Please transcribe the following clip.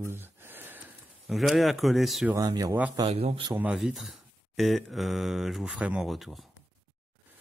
Donc je vais aller la coller sur un miroir, par exemple, sur ma vitre, et je vous ferai mon retour.